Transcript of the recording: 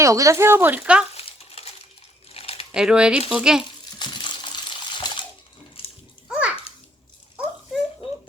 여기다 세워버릴까? LOL 이쁘게? 우와.